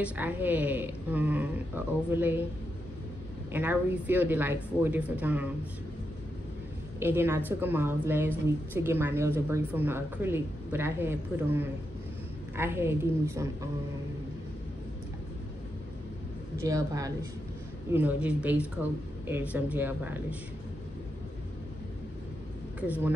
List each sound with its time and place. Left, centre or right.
0.0 s a woman's voice: centre
3.5 s a woman's voice: centre
7.0 s a woman's voice: centre
16.6 s a woman's voice: centre
22.8 s speech: centre